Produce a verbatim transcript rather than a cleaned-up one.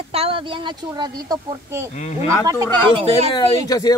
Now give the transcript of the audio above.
Estaba bien achurradito porque una parte que usted me hubiera dicho así de